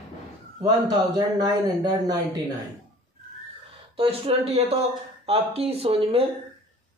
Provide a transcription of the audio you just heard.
1999। तो स्टूडेंट ये तो आपकी समझ में।